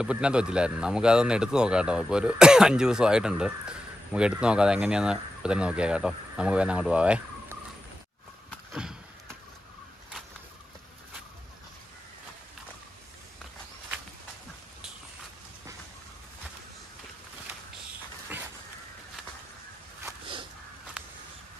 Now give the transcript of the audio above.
പുറ്റിനകത്ത് വെച്ചില്ലായിരുന്നു. നമുക്കതൊന്ന് എടുത്ത് നോക്കാം കേട്ടോ. ഇപ്പോൾ ഒരു 5 ദിവസമായിട്ടുണ്ട്. നമുക്ക് എടുത്ത് നോക്കാം അതെങ്ങനെയാണെന്ന് ഇപ്പോൾ തന്നെ നോക്കിയാൽ കേട്ടോ. നമുക്ക് വേണം അങ്ങോട്ട് പോവേ.